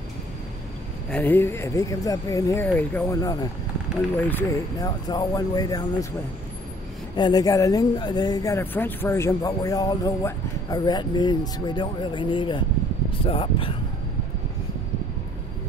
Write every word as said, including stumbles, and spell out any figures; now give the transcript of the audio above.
And he, if he comes up in here, he's going on a one-way street. Now it's all one way down this way. And they got an Eng- they got a French version, but we all know what arrêt means. We don't really need a stop.